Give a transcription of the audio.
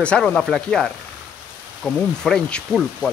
Empezaron a flaquear como un French pulpo.